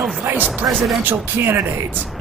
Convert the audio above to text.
Vice presidential candidates.